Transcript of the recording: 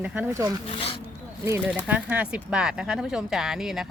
นะคะท่านผู้ชม นี่เลยนะคะ50 บาทนะคะท่านผู้ชมจ๋านี่นะคะ